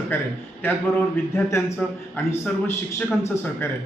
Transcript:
सहकार्य, त्याचबरोबर विद्यार्थ्यांचं आणि सर्व शिक्षकांचं सहकार्य.